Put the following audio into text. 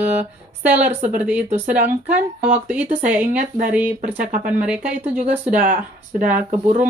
seller seperti itu. Sedangkan waktu itu saya ingat dari percakapan mereka itu juga sudah keburu.